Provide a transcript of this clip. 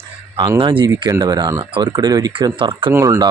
അങ്ങനെ ജീവിക്കേണ്ടവരാണ്. അവർക്കിടയിൽ ഒരിക്കലും തർക്കങ്ങളുണ്ടാ.